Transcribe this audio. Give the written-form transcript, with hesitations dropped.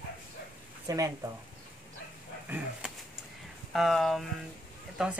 Semento. Itong